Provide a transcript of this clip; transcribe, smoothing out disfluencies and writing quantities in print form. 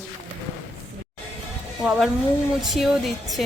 ও আবার মুখ মুছিয়েও দিচ্ছে।